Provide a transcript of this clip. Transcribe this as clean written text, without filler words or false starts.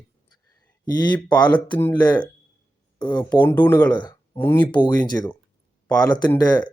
ഈ പാലത്തിലെ പോണ്ടൂണുകൾ മുങ്ങിപ്പോവുകയും ചെയ്തു. പാലത്തിന്റെ.